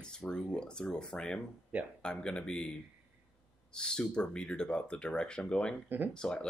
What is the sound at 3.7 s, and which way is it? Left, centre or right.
Speech, centre.